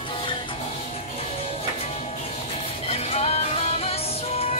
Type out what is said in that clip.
And my mama swore.